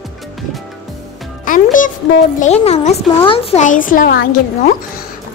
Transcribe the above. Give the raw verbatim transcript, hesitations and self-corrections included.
MDF போர்ட்லேயே நாங்கள் small சைஸில் வாங்கியிருந்தோம்.